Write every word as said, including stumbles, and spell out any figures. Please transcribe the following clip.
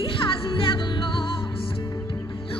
Has never lost.